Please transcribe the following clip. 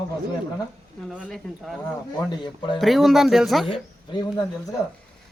బస్సులో ఎప్పుడైనా? పోండి ఎప్పుడైనా. ఫ్రీ ఉందని తెలుసా? ఫ్రీ ఉందని తెలుసు కదా.